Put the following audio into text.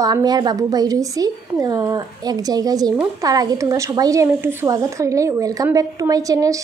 আমি আর বাবু বাইর হইছি, এক জায়গায় যাইমু। তার আগে তোমরা সবাইরে আমি একটু স্বাগত করিলাই, welcome back to my channel.